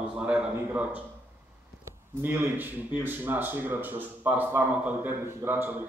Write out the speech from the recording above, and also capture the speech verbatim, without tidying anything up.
Izvanredan igrač. Milić, bivši naš igrač, još par stvarno kvalitetnih igrača da ih